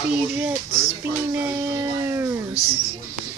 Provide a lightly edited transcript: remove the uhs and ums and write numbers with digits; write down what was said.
Fidget spinners.